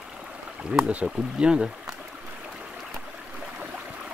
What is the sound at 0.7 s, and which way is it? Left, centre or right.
Speech, centre.